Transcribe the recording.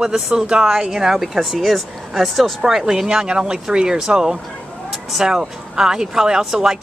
With this little guy, you know, because he is still sprightly and young and only 3 years old. So he'd probably also like